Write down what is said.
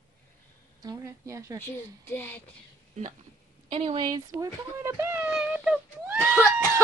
Okay, yeah, sure. She's dead. No. Anyways, we're going to bed.